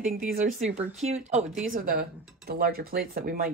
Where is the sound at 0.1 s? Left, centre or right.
Right.